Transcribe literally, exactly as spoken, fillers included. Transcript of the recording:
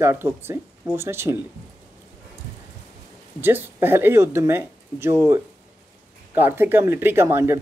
Carthage से, वो उसने छीन ली। जिस पहले युद्ध में जो कार्थेज का मिलिट्री कमांडर।